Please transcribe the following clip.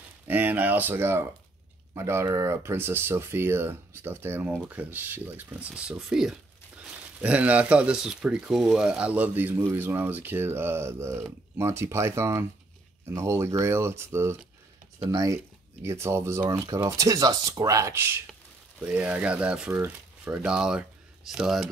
And I also got my daughter a Princess Sophia stuffed animal because she likes Princess Sophia. And I thought this was pretty cool. I loved these movies when I was a kid. The Monty Python and the Holy Grail. It's the knight gets all of his arms cut off. 'Tis a scratch. But yeah, I got that for $1. Still had